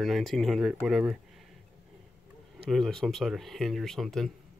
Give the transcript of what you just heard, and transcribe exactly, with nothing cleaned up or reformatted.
nineteen hundred, whatever. Looks like some sort of hinge or something.